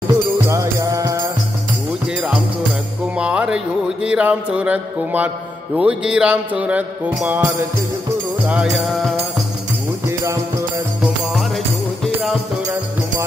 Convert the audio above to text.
Guru Raya. Yogi Ram Surat Kumar Yogi Ram Surat Kumar Yogi Ram Surat Kumar Jaya Guru Raya. Yogi Ram Surat Kumar Yogi Ram Surat Kumar.